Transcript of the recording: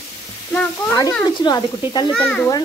அடி பிடிச்சிடும் அது குட்டி, தள்ளு தள்ளு.